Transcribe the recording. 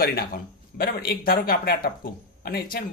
કરી નાખવાનું, બરાબર? એક ધારો કે આપણે આ ટપકું અને છે ને.